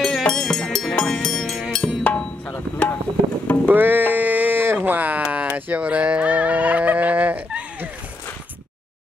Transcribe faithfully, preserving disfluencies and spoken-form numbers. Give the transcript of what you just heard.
Wih, Mas, ya rek.